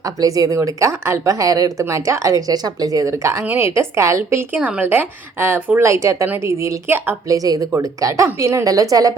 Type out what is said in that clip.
Apply ചെയ്ത് കൊടുക്കുക. അല്പം ഹെയർ എടുത്ത് മാറ്റുക, അതിനുശേഷം അപ്ലൈ ചെയ്ത് കൊടുക്കുക. അങ്ങനെയിട്ട് സ്കാൽപ്പിലേക്ക് നമ്മളുടെ ഫുള്ളായിട്ട് എത്തുന്ന രീതിയിലേക്ക് അപ്ലൈ ചെയ്ത് കൊടുക്കുക കേട്ടോ. പിന്നെ ഉണ്ടല്ലോ, ചില